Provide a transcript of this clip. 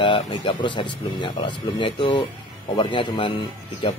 Mega Pro seri sebelumnya. Kalau sebelumnya itu powernya cuma 30